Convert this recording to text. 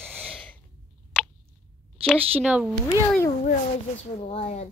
Just, you know, really, really just rely on.